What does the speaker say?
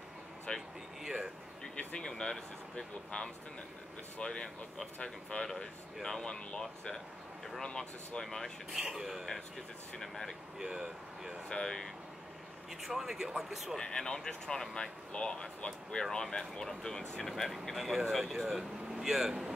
So your thing you'll notice is the people of Palmerston and the slow down. Look, I've taken photos. No one likes that. Everyone likes a slow motion. And it's because it's cinematic. So you're trying to get, I guess what. And I'm just trying to make life, like where I'm at and what I'm doing, cinematic. You know, like, so it looks good. Yeah.